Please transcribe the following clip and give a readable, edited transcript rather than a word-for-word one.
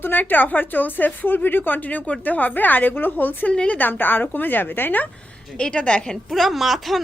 নতুন একটা অফার চলছে, full video continue করতে হবে। আর এগুলো হোলসেল নিলে দামটা আরো কমে যাবে, তাই না? এটা দেখেন পুরো মাথা।